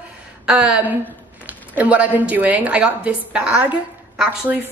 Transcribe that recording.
And what I've been doing, I got this bag actually.